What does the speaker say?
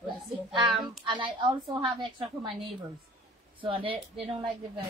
And I also have extra for my neighbors. So they don't like the.